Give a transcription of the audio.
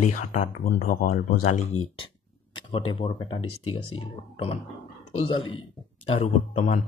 বন্ধুসকল, বজালীত। আগতে বৰপেটা ডিষ্ট্ৰিক্ট আছিল, বৰ্তমান বজালী। আৰু বৰ্তমান।